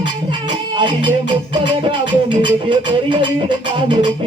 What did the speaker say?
அடியே 30 ஏக்கரா பூமி இருக்கு, பெரிய வீடு தான் இருக்கு.